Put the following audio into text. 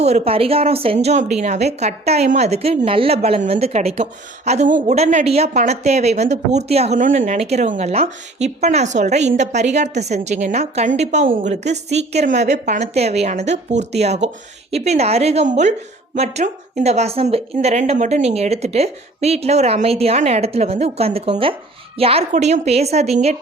ஒரு பரிகாரம் செஞ்சோம் அப்படின்னாவே கட்டாயமாக அதுக்கு நல்ல பலன் வந்து கிடைக்கும். அதுவும் உடனடியாக பண தேவை வந்து பூர்த்தி ஆகணும்னு நினைக்கிறவங்கெல்லாம் இப்போ நான் சொல்கிற இந்த பரிகாரத்தை செஞ்சீங்கன்னா கண்டிப்பாக உங்களுக்கு சீக்கிரமாகவே பண தேவையானது பூர்த்தியாகும். இப்போ இந்த அருகம்புல் மற்றும் இந்த வசம்பு இந்த ரெண்டை மட்டும் நீங்கள் எடுத்துகிட்டு வீட்டில் ஒரு அமைதியான இடத்துல வந்து உட்காந்துக்கோங்க. யார் கூடயும் பேசாதீங்க.